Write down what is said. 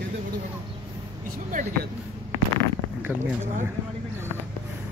इसमें बैठ गया तू। निकल गए सारे।